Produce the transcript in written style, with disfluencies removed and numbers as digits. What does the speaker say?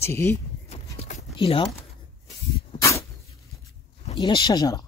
إلى الشجرة.